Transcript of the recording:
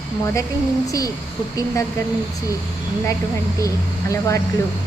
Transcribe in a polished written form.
మొదటి నుంచి పుట్టిన దగ్గర నుంచి ఉన్నటువంటి అలవాట్లు.